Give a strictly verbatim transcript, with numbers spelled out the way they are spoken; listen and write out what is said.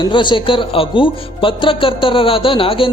ಚಂದ್ರಶೇಖರ್ ಹಾಗೂ ಪತ್ರಕರ್ತರಾದ ನಾಗೇಂದ್ರ.